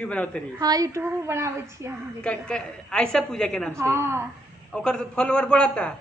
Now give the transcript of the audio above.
बनाओ तरी? हाँ, यूट्यूब पर बनाबै छियै हम। आयशा पूजा के नाम से? हाँ। ओकर फॉलोअर बढ़ता?